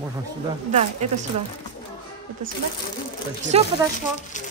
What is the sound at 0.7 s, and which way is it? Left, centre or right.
Speech, right.